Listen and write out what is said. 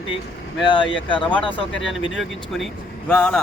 ఈ యొక్క రవాణా సౌకర్యాన్ని వినియోగించుకుని ఇవాళ.